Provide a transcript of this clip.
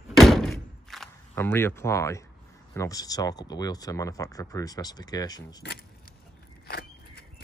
And reapply, and obviously torque up the wheel to manufacturer approved specifications.